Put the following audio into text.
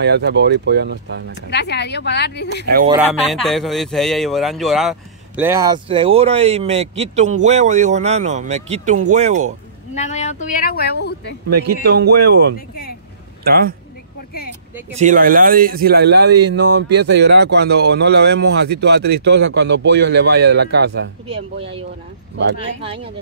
Allá El Salvador y Pollo no está en la casa. Gracias a Dios para dar, dice. Seguramente eso dice ella y van a llorar. Les aseguro y me quito un huevo, dijo Nano. Me quito un huevo. Nano ya no tuviera huevos usted. Me quito un huevo. ¿De qué? ¿Ah? ¿Por qué? Si la Gladys no empieza a llorar cuando, o no la vemos así toda tristosa cuando Pollo le vaya de la casa. Bien, voy a llorar. Son 10 años de